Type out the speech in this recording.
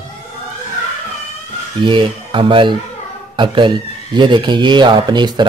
ये अमल, अकल, ये देखें, ये आपने इस तरह।